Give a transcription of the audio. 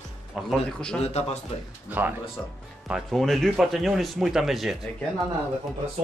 A ka dikush? Unë ta pastroj. Me kompresor. Hajt, po unë e lypa te njoni s'mujta me gjetë. E kena na edhe kompresor.